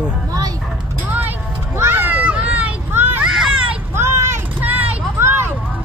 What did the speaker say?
Mike! Mike! Mike! Mike! Mike! Mike! Mike! Mike!